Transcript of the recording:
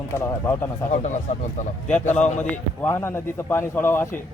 तलाव आहे, भावठाणा साठवण. साठवण तलाव. त्या तलावामध्ये वाहना नदीचं पाणी सोडावं असे.